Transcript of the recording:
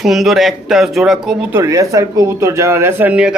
সুন্দর একটা জোড়া কবুতর, রেসার কবুতর, যারা রেসার নিয়ে।